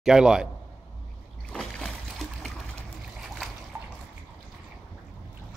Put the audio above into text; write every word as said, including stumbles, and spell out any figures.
Go light.